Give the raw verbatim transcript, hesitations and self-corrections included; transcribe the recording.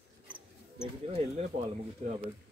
මේක තියෙනවා හෙල්ලෙන පාලමකුත් එහා පැත්තේ.